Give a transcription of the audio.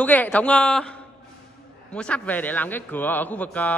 Cái hệ thống mua sắt về để làm cái cửa ở khu vực.